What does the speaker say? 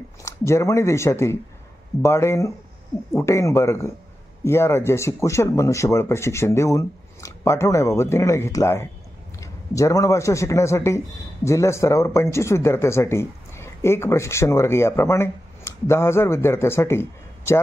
Germany देशातील बाडेन वुटेनबर्ग या राज्याशी कुशल मनुष्यबळ प्रशिक्षण देऊन पाठवण्याबाबत निर्णय घेतला आहे. जर्मन भाषा शिकण्यासाठी जिल्हास्तरावर 25 विद्यार्थ्यांसाठी एक प्रशिक्षण वर्ग याप्रमाणे 10,000 विद्यार्थ्यांसाठी 4.